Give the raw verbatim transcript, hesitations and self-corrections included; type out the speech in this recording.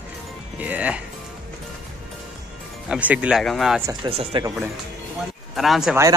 ये अभिषेक दिलाएगा मैं आज सस्ते सस्ते कपड़े। आराम से भाई।